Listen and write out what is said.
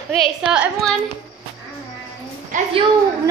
Okay, so everyone, if you